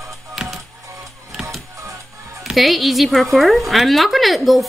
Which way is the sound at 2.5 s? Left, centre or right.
Centre.